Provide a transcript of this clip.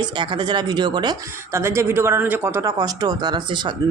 এক হাতে যারা ভিডিও করে তাদের যে ভিডিও বানানো যে কতটা কষ্ট, তারা সে।